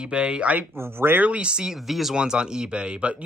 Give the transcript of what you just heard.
eBay. I rarely see these ones on eBay, but